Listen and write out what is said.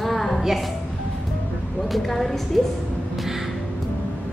Yes. What the color is this?